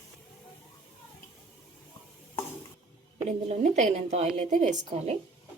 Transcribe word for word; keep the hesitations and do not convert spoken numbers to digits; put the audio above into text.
ఇప్పుడు ఇందులోనే తగినంత ఆయిల్ అయితే వేసుకోవాలి.